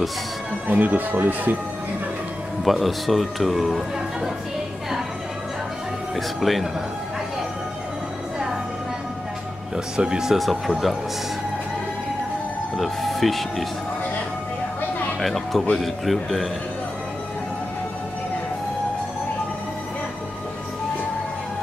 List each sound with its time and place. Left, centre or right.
0.7 s speech: right
2.6 s speech: centre
6.1 s speech: centre
9.9 s speech: centre
10.3 s speech: centre
12.7 s speech: centre
15.1 s speech: centre